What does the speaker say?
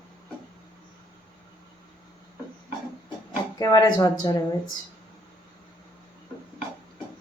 একেবারে ঝরঝরে হয়েছে।